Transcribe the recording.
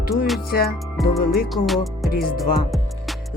Готуються до Великого Різдва.